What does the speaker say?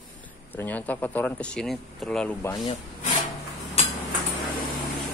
Ternyata kotoran ke sini terlalu banyak.